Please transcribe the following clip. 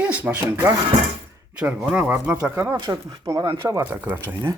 Jest maszynka. Czerwona, ładna taka, no pomarańczowa tak raczej, nie?